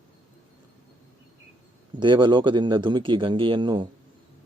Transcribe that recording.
ದೇವಲೋಕದಿಂದ ಧುಮುಕಿ ಗಂಗೆಯನ್ನು.